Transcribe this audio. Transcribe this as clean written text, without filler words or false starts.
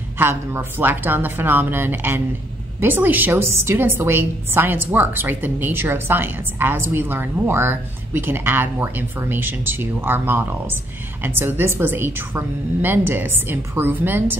Have them reflect on the phenomenon and basically show students the way science works, right? The nature of science. As we learn more, we can add more information to our models. And so this was a tremendous improvement.